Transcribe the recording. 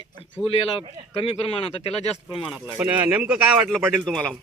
फूल याला कमी प्रमाणात आहे, त्याला जास्त प्रमाणात लागलं. पण नेमकं काय वाटलं पाटील तुम्हाला?